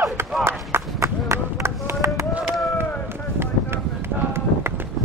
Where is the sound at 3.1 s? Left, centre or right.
Right.